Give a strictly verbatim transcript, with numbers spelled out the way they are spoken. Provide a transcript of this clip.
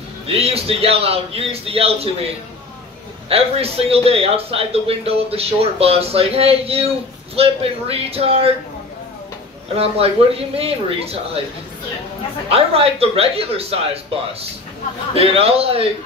You used to yell out, you used to yell to me every single day outside the window of the short bus, like, hey, you flippin' retard. And I'm like, what do you mean, retard? Like, I ride the regular size bus. You know, like,